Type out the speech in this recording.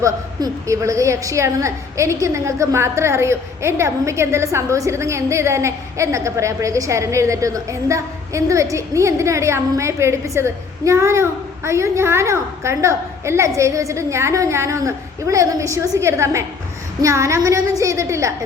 ഇവള് യക്ഷിയാണെന്ന് എനിക്ക് നിങ്ങൾക്ക് മാത്രമേ അറിയൂ. എന്റെ അമ്മമ്മയ്ക്ക് എന്തെങ്കിലും സംഭവിച്ചിരുന്നെങ്കിൽ എന്ത് ചെയ്തേനെ എന്നൊക്കെ പറയാം. അപ്പോഴേക്ക് ശരൺ എഴുന്നേറ്റ് വന്നു. എന്താ, എന്ത് പറ്റി? നീ എന്തിനാടി അമ്മമ്മയെ പേടിപ്പിച്ചത്? ഞാനോ? അയ്യോ ഞാനോ? കണ്ടോ, എല്ലാം ചെയ്തു വെച്ചിട്ട് ഞാനോ ഞാനോ എന്ന്. ഇവിടെ ഒന്നും വിശ്വസിക്കരുത് അമ്മേ, ഞാനങ്ങനെയൊന്നും ചെയ്തിട്ടില്ല.